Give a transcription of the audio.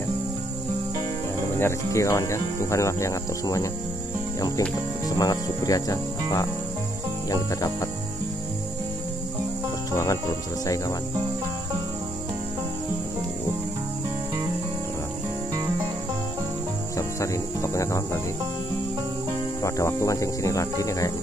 Ya, namanya rezeki kawan ya, Tuhan lah yang ngatur semuanya. Yang penting kita tetap semangat, syukuri aja apa yang kita dapat. Perjuangan belum selesai kawan. Aduh, besar-besar ini tokonya kawan berarti. Kalau ada waktu mancing sini lagi nih kayaknya.